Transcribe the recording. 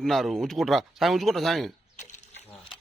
ఉంచుకుంటారా సాయం, ఉంచుకుంటా సాయం.